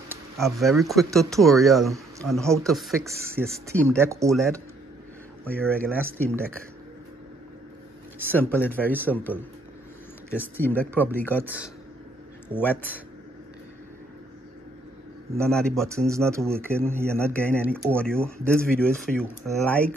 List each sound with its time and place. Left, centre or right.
0.4 s speech: centre
3.4 s speech: centre
3.7 s speech: centre
4.0 s speech: centre
5.4 s speech: centre
8.3 s speech: centre
10.3 s speech: centre
15.4 s speech: centre
17.1 s speech: centre